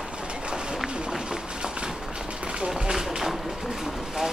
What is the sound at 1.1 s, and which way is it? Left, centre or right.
Run, right.